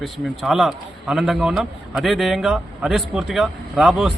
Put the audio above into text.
మేము చాలా ఆనందంగా ఉన్నాం. అదే ధ్యేయంగా, అదే స్ఫూర్తిగా రాబో.